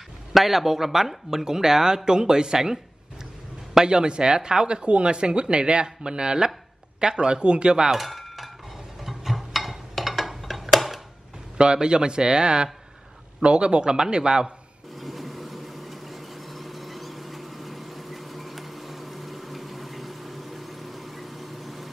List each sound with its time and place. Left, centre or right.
0.3 s speech: centre; by 7.9 s right
7.9 s cutlery: centre
9.0 s a sound: centre
11.5 s speech: right
15.0 s vehicle: centre